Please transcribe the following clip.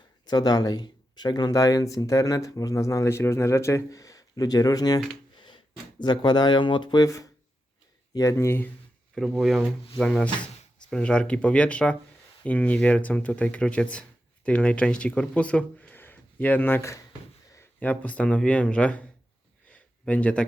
Co dalej? Przeglądając internet można znaleźć różne rzeczy. Ludzie różnie zakładają odpływ. Jedni próbują zamiast sprężarki powietrza, inni wiercą tutaj króciec w tylnej części korpusu. Jednak ja postanowiłem, że będzie tak.